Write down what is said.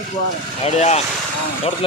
அப்படியா? தோட்டத்தில்.